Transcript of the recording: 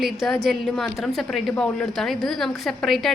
Gel മാത്രം separate ബൗളിലെടുത്താണ്. ഇത് നമുക്ക് സെപ്പറേറ്റ്.